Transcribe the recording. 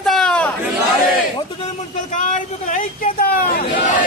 Proddatur municipal కార్మికుల ఐక్యత.